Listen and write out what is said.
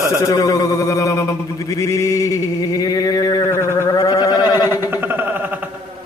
Still gonna be here, right?